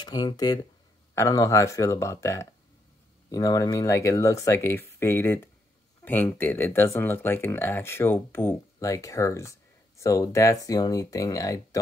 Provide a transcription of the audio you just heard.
Painted. I don't know how I feel about that. You know what I mean? Like, it looks like a faded painted. It doesn't look like an actual boot like hers. So that's the only thing I